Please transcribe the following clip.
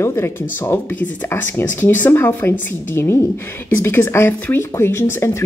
Know that I can solve because it's asking us, can you somehow find C, D, and E? Is because I have three equations and three